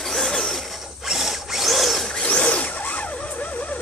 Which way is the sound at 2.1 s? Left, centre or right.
Centre.